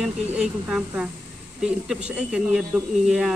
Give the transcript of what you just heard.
Kaei ei kumta kumta. Te in tip shaei kan ïa duk ngi ïa.